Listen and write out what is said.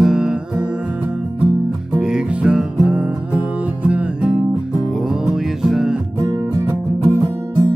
Ik zal altijd voor je zijn.